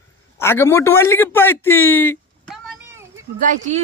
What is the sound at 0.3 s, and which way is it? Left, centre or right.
A man's voice, centre.